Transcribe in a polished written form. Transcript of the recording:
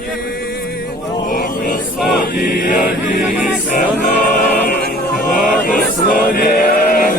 О Господи, явися нам, благословен.